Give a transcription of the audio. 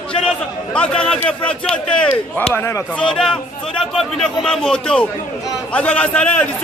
Bakangaka infraction te. Soda kopine koma moto azwaka salaire.